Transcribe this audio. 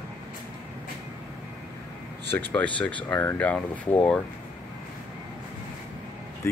6x6 iron down to the floor.